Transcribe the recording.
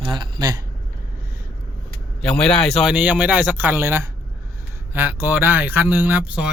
นะเนี่ย ยังไม่ได้ซอยนี้ยังไม่ได้สักคันเลยนะ ฮะก็ได้คันหนึงนะครับซอย